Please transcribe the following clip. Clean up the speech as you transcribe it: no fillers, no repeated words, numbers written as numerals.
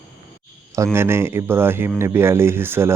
അങ്ങനെ ഇബ്രാഹിം നബി അലൈഹിസ്സലാം.